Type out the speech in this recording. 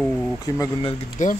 وكما قلنا القدام.